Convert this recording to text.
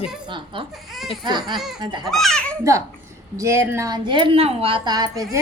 జీర్ణం జీర్ణం వాతాపి.